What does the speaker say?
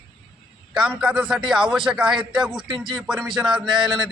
कामकाजासाठी आवश्यक आहेत त्या गोष्टींची परमिशन आज न्यायालयाने.